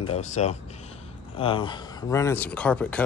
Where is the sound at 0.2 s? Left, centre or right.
Left.